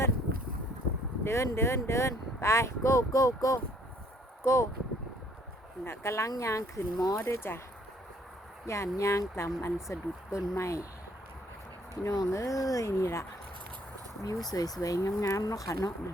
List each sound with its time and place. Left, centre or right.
1.2 s speech: left
4.4 s speech: left
5.8 s speech: left
6.3 s speech: left
7.2 s speech: left
8.6 s speech: left
12.0 s speech: left
14.2 s speech: left
14.5 s speech: left